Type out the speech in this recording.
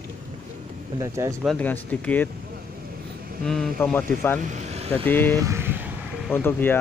Honda CS1 dengan sedikit pemodifan. Jadi untuk yang